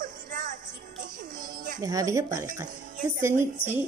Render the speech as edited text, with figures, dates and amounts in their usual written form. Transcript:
بهذه الطريقة. هسه نبتي.